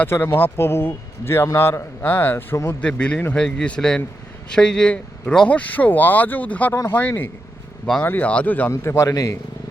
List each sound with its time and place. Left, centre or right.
0.0 s speech: left
2.8 s speech: centre
8.7 s a man's voice: left